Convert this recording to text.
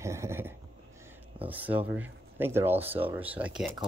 Little silver. I think they're all silver, so I can't call.